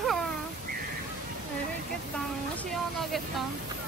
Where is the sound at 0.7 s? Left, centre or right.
Right.